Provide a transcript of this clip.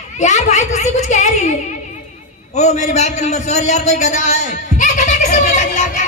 यार भाई तुझसे कुछ कह रही है। ओ मेरी बात का नंबर, सॉरी यार कोई गधा है। ए गधा किसे बोला?